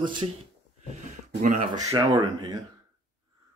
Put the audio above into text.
We're going to have a shower in here.